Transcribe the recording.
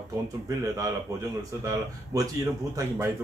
돈 좀 빌려달라, 보증을 써달라, 뭐지 이런 부탁이 많이.